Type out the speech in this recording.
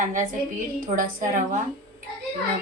तांदळाचं पीठ, थोडासा रवा.